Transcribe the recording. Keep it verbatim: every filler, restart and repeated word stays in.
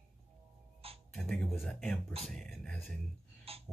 I think it was an ampersand, as in.